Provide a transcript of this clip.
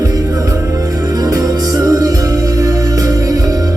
그 목소리.